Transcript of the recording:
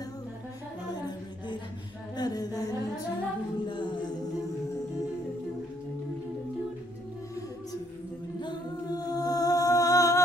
Will it ever get better than tonight? Tonight.